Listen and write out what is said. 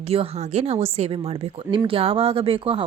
ಮುಗಿಯೋ ಹಾಗೆ ನಾವು ಸೇವೆ ಮಾಡಬೇಕು. ನಿಮ್ಗೆ ಯಾವಾಗ ಬೇಕೋ.